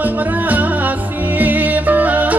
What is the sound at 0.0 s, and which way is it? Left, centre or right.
Music, right.